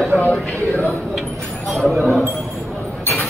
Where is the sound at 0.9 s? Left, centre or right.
Centre.